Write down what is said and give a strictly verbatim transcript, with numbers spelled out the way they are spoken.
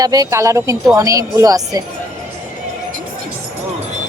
যাবে, কালারও কিন্তু অনেকগুলো আছে।